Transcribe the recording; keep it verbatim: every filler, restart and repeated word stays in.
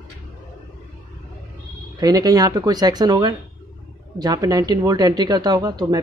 कहीं ना कहीं यहाँ पे कोई सेक्शन होगा जहाँ पे nineteen volt entry करता होगा, तो मैं।